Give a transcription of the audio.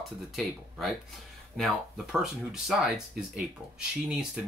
To the table, right? Now, the person who decides is April. She needs to